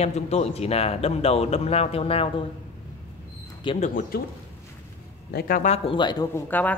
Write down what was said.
Em chúng tôi cũng chỉ là đâm đầu đâm lao theo nao thôi, kiếm được một chút. Đấy, các bác cũng vậy thôi, cũng các bác.